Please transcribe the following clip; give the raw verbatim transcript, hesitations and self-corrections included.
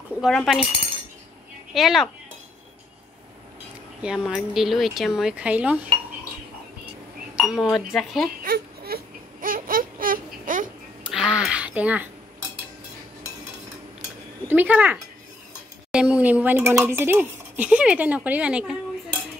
গৰম পানী এয়া লওক। এয়া মাক দিলোঁ, এতিয়া মই খাই লওঁ মজাকে। আহ, টেঙা। তুমি খাবা? মোক নেমু পানী বনাই দিছে দেই। এটা নকৰিবা এনেকা।